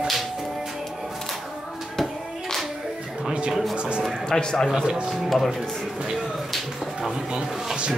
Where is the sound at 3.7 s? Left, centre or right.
Right.